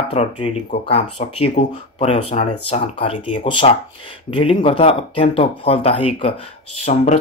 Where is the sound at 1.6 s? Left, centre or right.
Left.